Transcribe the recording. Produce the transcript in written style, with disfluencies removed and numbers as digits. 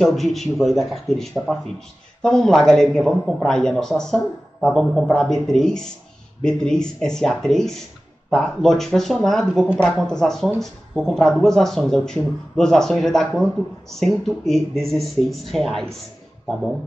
É o objetivo aí da carteira de Papafídeos. Então vamos lá, galerinha, vamos comprar aí a nossa ação, tá? Vamos comprar a B3, B3SA3, tá? Lote fracionado, vou comprar quantas ações? Vou comprar duas ações, Altino. Duas ações vai dar quanto? R$ 116, tá bom?